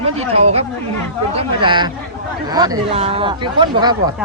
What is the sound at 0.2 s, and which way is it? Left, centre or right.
Speech, centre.